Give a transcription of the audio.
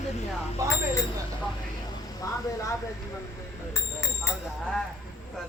பாம்பேல இருந்தேன். பாம்பேல ஆபரேஷன் பண்ண. ಹೌದಾ?